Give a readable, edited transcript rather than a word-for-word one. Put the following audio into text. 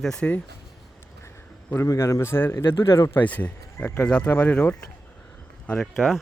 গেছি উর্মি গার্মেন্টসের, এটা দুটা রোড পাইছে, একটা যাত্রাবাড়ি রোড আর একটা।